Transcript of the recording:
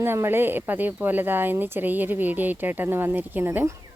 നമ്മൾ പതിവ് പോലെ ഇന്ന് ചെറിയൊരു വീഡിയോ ആയിട്ടാണ് വന്നിരിക്കുന്നത്.